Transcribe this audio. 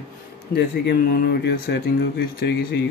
जैसे कि mono video setting को किस तरीके से।